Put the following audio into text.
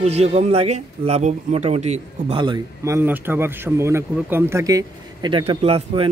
পুঁজিও কম লাগে, লাভও মোটামুটি খুব ভালোই, মাল নষ্ট হওয়ার সম্ভাবনা খুবই কম থাকে, এটা একটা প্লাস পয়েন্ট।